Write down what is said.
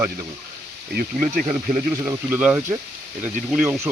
হয়েছে। দেখুন, এই যে তুলেছে, এখানে ফেলেছিল, সেটা তুলে দেওয়া হয়েছে। এটা যেটুকুনি অংশ।